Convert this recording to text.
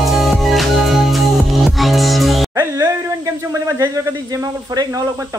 Hello everyone, કેમ છો? મજામાં? જય દ્વારકાધીશ, જય મંગળ. ફરી એક નવા વ્લોગમાં.